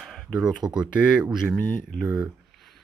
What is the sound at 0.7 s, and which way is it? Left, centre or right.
Speech, centre.